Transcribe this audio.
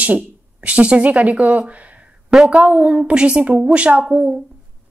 Știți ce zic? Adică blocau pur și simplu ușa cu